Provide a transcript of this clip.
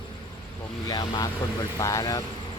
ผมอีกแล้วมาคนบนฟ้านะครับ